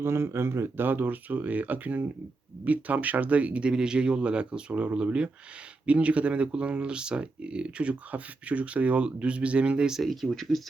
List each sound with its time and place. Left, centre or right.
0.0 s speech: right
10.0 s speech: centre